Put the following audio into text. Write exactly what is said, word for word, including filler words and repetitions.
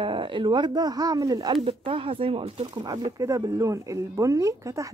الوردة هعمل القلب بتاعها زي ما قلت لكم قبل كده باللون البني كتحديد.